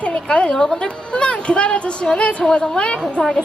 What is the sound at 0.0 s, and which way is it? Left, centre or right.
A woman's voice, left.